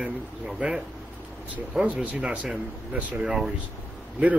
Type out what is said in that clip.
You know, that to husbands, he's not saying necessarily always literally.